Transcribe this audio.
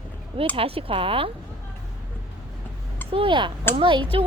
왜 다시 가? 수호야, 엄마 이쪽.